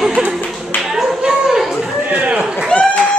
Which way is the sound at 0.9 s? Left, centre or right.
Centre.